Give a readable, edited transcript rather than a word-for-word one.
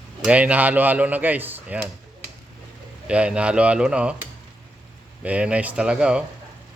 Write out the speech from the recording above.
Yan, hinahalo-halo na guys. Yan. Yan, hinahalo-halo na oh. Very nice talaga oh.